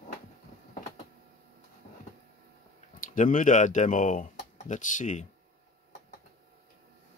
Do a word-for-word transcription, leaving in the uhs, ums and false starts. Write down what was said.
The Muda demo. Let's see.